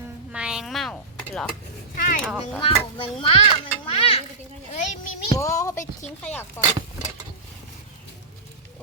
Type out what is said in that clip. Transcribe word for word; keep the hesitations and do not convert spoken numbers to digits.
แมงเม่าเหรอ ใช่แมงเม่าแมงม่าแมงม่าเฮ้ยมิมิ โอ้เขาไปทิ้งขยะก่อน